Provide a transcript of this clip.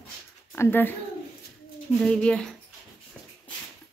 अंदर गई हुई है।